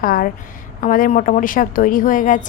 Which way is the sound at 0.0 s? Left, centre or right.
Left.